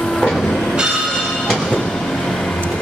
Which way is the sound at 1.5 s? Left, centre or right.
Centre.